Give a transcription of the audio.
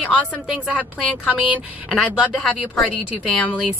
Awesome things I have planned coming, and I'd love to have you a part of the YouTube family.